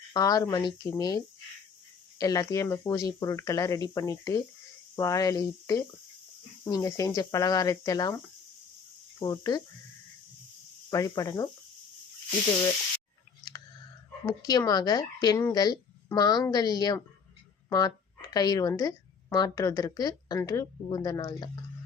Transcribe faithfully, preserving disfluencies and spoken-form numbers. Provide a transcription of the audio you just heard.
ஆறு மணிக்கு மேல் எல்லாத்தையும் நம்ம பூஜை பொருட்களை ரெடி பண்ணிவிட்டு வாழை இட்டு நீங்கள் செஞ்ச பலகாரத்தெல்லாம் போட்டு வழிபடணும். இது முக்கியமாக பெண்கள் மாங்கல்யம் மா கயிறு வந்து மாற்றுவதற்கு அன்று உகந்த நாள் தான்.